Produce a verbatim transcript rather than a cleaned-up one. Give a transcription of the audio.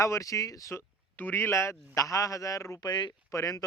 यावर्षी सु तुरीला दहा हजार रुपयेपर्यंत.